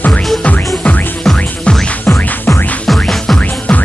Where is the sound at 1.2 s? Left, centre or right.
Centre.